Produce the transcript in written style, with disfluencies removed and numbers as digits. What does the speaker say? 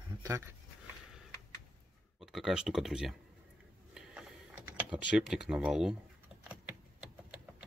Вот так. Вот какая штука, друзья. Подшипник на валу.